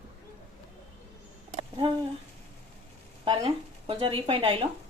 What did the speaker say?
பாருங்கள், கொஞ்சம் ரீஃபைண்ட் ஆயிலும்.